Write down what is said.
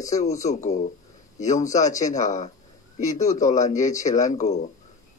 စစ်အုပ်စုကို ယုံစားခြင်းဟာ ပြည်သူ့တော်လှန်ရေးခြေလှမ်းကို။